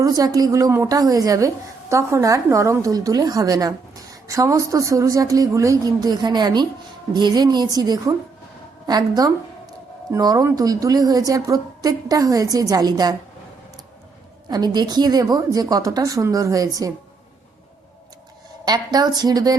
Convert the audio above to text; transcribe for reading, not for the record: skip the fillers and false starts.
সরু চাকলিগুলো মোটা হয়ে যাবে, তখন আর নরম তুলতুলে হবে না। সমস্ত সরু চাকলিগুলোই কিন্তু এখানে আমি ভেজে নিয়েছি। দেখুন একদম নরম তুলতুলে হয়েছে আর প্রত্যেকটা হয়েছে জালিদার। আমি দেখিয়ে দেব যে কতটা সুন্দর হয়েছে, একটাও ছিঁড়বে।